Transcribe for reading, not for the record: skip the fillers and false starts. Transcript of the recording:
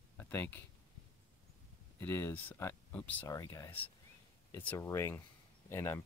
I think it is. Oops, sorry guys. It's a ring, and I'm